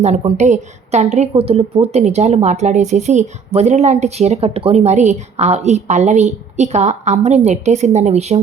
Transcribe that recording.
అనుకుంటే తండ్రి కూతురు పూర్తి నిజాలు మాట్లాడేసేసి వదినలాంటి చీర కట్టుకొని మరి ఈ పల్లవి ఇక అమ్మని నెట్టేసిందన్న విషయం.